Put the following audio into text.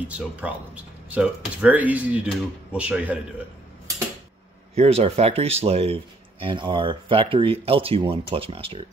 Soak problems. So it's very easy to do. We'll show you how to do it. Here's our factory slave and our factory LT1 Clutchmaster.